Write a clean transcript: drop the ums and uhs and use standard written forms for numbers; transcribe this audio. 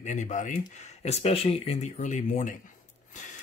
Anybody, especially in the early morning.